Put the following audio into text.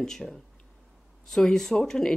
So he sought an